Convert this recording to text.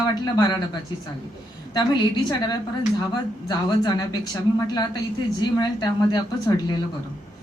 वाटलं 12 डब्याची चालली. त्यामुळे लेडीजच्या डब्यापर्यंत धावत धावत जाण्यापेक्षा मी म्हटलं, आता इथे जे मिळेल त्यामध्ये आपण चढलेलं बरं.